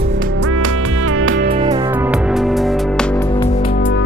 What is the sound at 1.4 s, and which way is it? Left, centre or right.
Music, right.